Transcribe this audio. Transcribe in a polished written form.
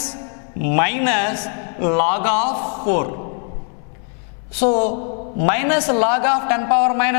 Minus log of 4. So minus log of 10 power minus.